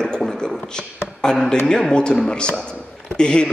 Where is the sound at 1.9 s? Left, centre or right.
Centre.